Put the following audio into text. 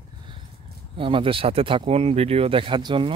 আমাদের সাথে থাকুন ভিডিও দেখার জন্য।